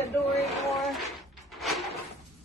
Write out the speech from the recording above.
Door anymore.